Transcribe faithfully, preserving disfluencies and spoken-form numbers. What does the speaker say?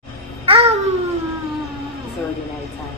Um. It's already nighttime.